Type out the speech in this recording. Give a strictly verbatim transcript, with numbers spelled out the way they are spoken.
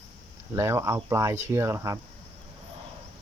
แล้วเอาปลายเชือกนะครับ